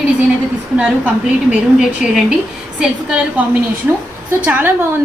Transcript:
Design అయితే తీసుకున్నారు. Complete maroon red shade అండి, self colour combination. So చాలా బాగుంది.